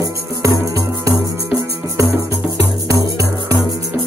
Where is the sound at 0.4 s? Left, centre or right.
Right.